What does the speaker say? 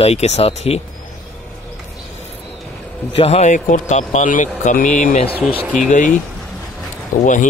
के साथ ही जहां एक और तापमान में कमी महसूस की गई, वहीं।